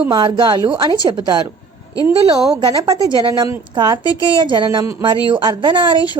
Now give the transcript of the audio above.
మార్గాలు అని చెబుతారు. ఇందులో గణపతి జననం, కార్తికేయ జననం మరియు అర్ధనారీశ్వర.